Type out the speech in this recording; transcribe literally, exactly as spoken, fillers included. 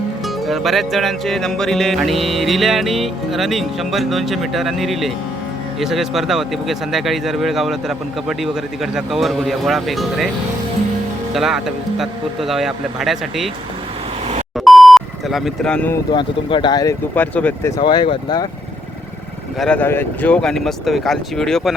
तर बऱ्याच जणांचे नंबर रिले आणि रिले आणि रनिंग शंभर दोनशे मीटर आणि रिले हे सगळे स्पर्धा होते. बघूया, संध्याकाळी जर वेळ गावला तर आपण कबड्डी वगैरे तिकडचा कवर करूया, गोळाफेक वगैरे. चला, आता तात्पुरतं जाऊया आपल्या भाड्यासाठी. चला मित्रांनो, तो आता तुमका डायरेक्ट दुपारचो भेटते, सव्वा एक वाजला. घरात जाऊया जोग आणि मस्त कालची व्हिडिओ पण.